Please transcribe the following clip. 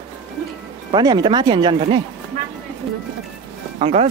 पनि हामी त माथि जानुपर्ने अङ्कल।